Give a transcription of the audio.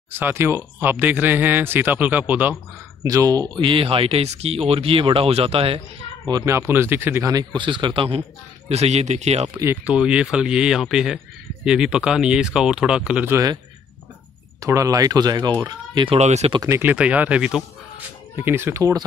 साथियों, आप देख रहे हैं सीताफल का पौधा, जो ये हाइट है इसकी, और भी ये बड़ा हो जाता है। और मैं आपको नज़दीक से दिखाने की कोशिश करता हूँ। जैसे ये देखिए आप, एक तो ये फल ये यहाँ पे है, ये भी पका नहीं है, इसका और थोड़ा कलर जो है थोड़ा लाइट हो जाएगा, और ये थोड़ा वैसे पकने के लिए तैयार है अभी तो, लेकिन इसमें थोड़ा सा।